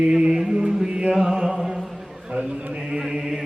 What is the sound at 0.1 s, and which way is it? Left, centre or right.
Chant, right.